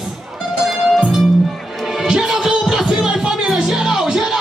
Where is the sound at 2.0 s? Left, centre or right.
Centre.